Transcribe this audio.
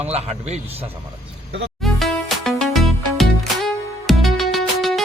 বাংলা হাঁটবে, এই বিশ্বাস আমার আছে।